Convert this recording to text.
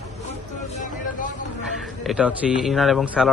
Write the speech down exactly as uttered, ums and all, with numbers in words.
এটা হচ্ছে ইনার এবং স্যালোয়ার।